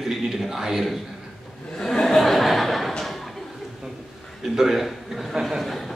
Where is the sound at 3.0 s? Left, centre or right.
Centre.